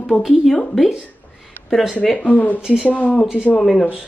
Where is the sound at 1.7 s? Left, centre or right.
Centre.